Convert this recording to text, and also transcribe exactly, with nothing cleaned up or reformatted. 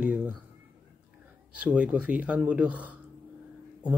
Lewe. So ek wil vir u aanmoedig.